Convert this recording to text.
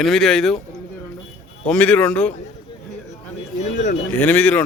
85 92 82.